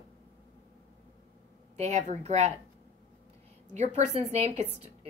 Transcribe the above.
They have regret. Your person's name could